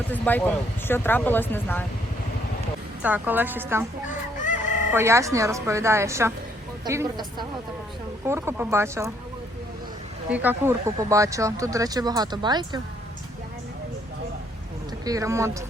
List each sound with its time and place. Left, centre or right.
0.1 s speech: centre
3.0 s speech: centre
10.2 s speech: centre
15.0 s speech: centre